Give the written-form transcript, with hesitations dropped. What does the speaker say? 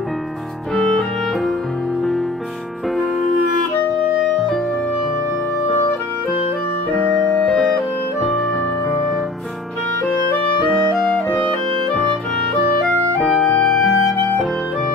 (no speech)